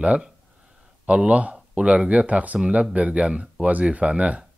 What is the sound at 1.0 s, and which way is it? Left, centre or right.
Speech, right.